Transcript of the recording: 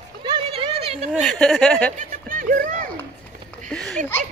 You run.